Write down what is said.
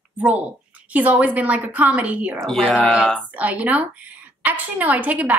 Role. He's always been like a comedy hero. Whether it's, you know, actually, no, I take it back.